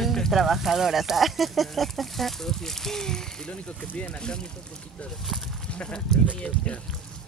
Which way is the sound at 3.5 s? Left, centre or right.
Left.